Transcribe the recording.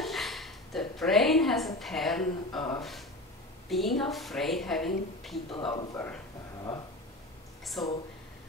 The brain has a pattern of being afraid having people over. So.